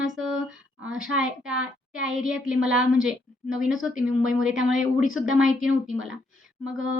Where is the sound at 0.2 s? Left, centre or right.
Centre.